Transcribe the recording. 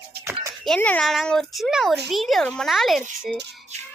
என்னன்னா, நாங்கள் ஒரு சின்ன ஒரு வீடியோ ரொம்ப நாள் எடுத்து.